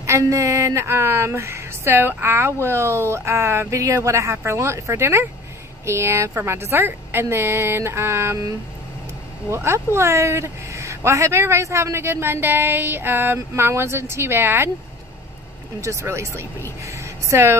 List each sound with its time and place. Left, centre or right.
0.2 s a woman's voice: right
9.5 s a woman's voice: right
15.8 s a woman's voice: right